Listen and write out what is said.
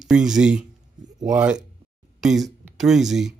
3Z Y 3Z.